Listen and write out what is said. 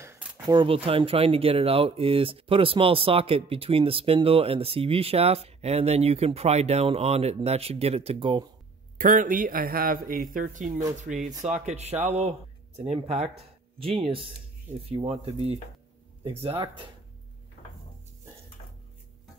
Horrible time trying to get it out is put a small socket between the spindle and the CV shaft, and then you can pry down on it, and that should get it to go. Currently, I have a 13 mil 3/8 socket, shallow. It's an impact. Genius, if you want to be exact.